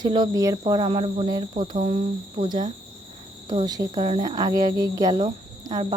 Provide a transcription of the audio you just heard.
ছিল বিয়ের পর আমার বোনের প্রথম পূজা, তো সেই কারণে আগে আগে গেল। আর।